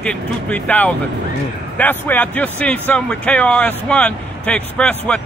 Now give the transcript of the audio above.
Getting 2,000-3,000. That's where I just seen something with KRS-One to express what